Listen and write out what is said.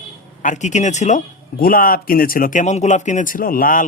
আর কি কিনেছিল? গোলাপ কিনেছিল। কেমন গোলাপ কিনেছিল? লাল।